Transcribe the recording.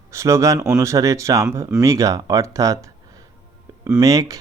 slogan অনুসারে Trump MIGA অর্থাৎ make